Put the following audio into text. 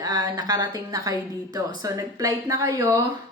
Nakarating na kayo dito. So, nag-flight na kayo.